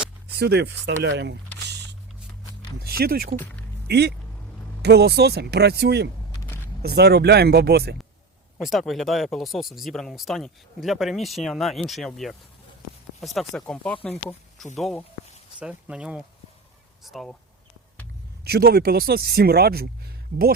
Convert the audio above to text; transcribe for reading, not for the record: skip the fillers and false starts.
Сюди вставляємо щіточку і пилососом працюємо, заробляємо бабоси. Ось так виглядає пилосос в зібраному стані для переміщення на інший об'єкт. Ось так все компактненько, чудово, все на ньому стало. Чудовий пилосос, всім раджу. Bosch.